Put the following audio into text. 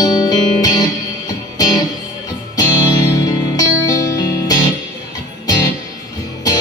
(no speech)